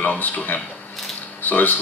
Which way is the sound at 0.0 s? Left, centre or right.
Left.